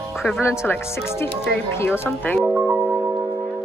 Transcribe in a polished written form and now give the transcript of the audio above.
Equivalent to like 63p or something.